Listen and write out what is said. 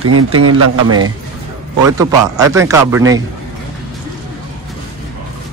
Tingin-tingin lang kami. O, ito pa. Ah, ito yung Cabernet.